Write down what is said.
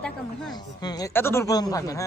এত দূর পর্যন্ত থাকবেন, হ্যাঁ।